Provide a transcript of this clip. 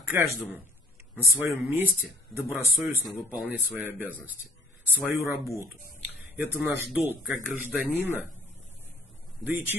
Каждому на своем месте добросовестно выполнять свои обязанности, свою работу. Это наш долг как гражданина, да и